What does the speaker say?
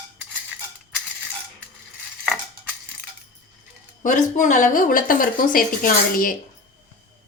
ஒரு ஸ்பூன் அளவு உளுத்தம்பருப்பும் சேர்த்திக்கலாம் அதுலேயே.